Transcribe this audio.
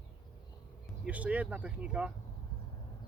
Jeszcze jedna technika.